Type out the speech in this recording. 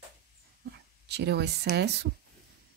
Tira o excesso.